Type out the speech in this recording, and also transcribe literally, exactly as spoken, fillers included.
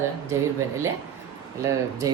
જયવીરભાઈ એટલે એટલે જય.